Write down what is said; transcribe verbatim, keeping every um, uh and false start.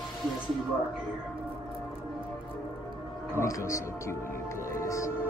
Can't see rock here. Miko's so cute when he plays.